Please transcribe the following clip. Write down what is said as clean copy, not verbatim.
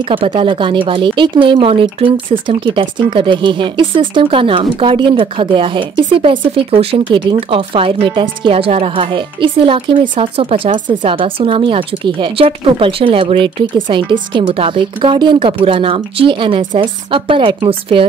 का पता लगाने वाले एक नए मॉनिटरिंग सिस्टम की टेस्टिंग कर रहे हैं। इस सिस्टम का नाम गार्डियन रखा गया है। इसे पैसिफिक ओशन के ring of fire में टेस्ट किया जा रहा है। इस इलाके में 750 से ज्यादा सुनामी आ चुकी है। Jet propulsion laboratory के साइंटिस्ट के मुताबिक गार्डियन का पूरा नाम GNSS upper atmosphere